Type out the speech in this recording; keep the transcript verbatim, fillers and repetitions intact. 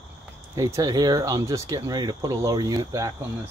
Hey, Ted here. I'm just getting ready to put a lower unit back on this.